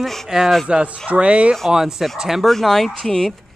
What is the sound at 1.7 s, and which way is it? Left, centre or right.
Speech, centre.